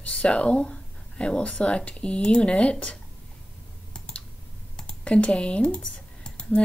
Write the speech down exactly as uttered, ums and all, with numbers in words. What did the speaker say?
So I will select unit contains. And